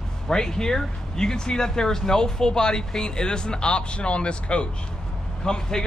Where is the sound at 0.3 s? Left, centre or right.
Centre.